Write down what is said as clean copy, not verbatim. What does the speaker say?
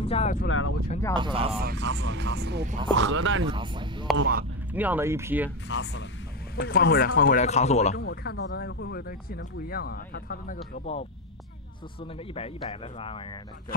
加出来了，我全加出来了。卡死了，卡死了，卡死了！核弹，你知道吗？酿的一批，卡死了。换回来，换回来，卡死我了。跟我看到的那个慧慧那个技能不一样啊，他的那个核爆是那个100 100的是啥玩意儿的？